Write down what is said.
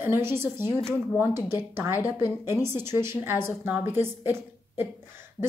Energies of you don't want to get tied up in any situation as of now, because this